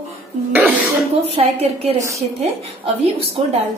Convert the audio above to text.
Mutton को fry करके रखे थे, अभी उसको डाल।